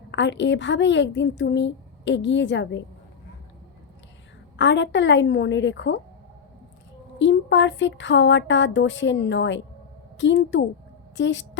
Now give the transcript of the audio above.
আর এভাবেই একদিন তুমি এগিয়ে যাবে। আর একটা লাইন মনে রেখো, ইমপারফেক্ট হওয়াটা দোষের নয়, কিন্তু চেষ্টা।